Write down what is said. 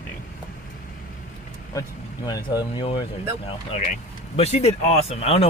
What you want to tell them yours or nope? No. Okay. But she did awesome. I don't know.